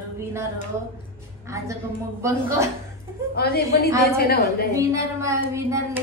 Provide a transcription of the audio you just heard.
Winner हो आजको मुकबाङको। अझै पनि दिएको छैन भन्दै। विनरमा विनरले।